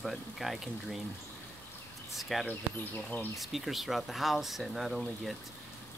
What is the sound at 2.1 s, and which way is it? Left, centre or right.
Speech, centre.